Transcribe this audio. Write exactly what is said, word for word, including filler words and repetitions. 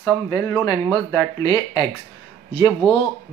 Some well known animals that lay eggs. ये वो।